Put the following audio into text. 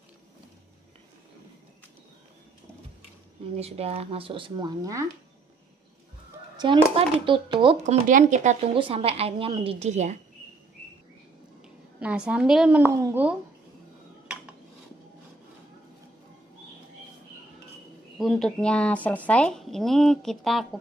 Ini sudah masuk semuanya. Jangan lupa ditutup, kemudian kita tunggu sampai airnya mendidih ya. Nah, sambil menunggu buntutnya selesai, ini kita